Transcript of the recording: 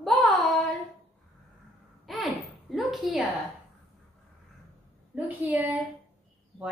Ball. And look here. Look here.